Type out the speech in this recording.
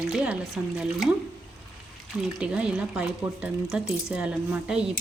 అలసందలను నీట్గా ఇలా పై పొట్టంతా తీసేయాలన్నమాట. ఈ